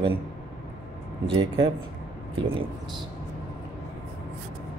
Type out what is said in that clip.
J cap kilonewtons.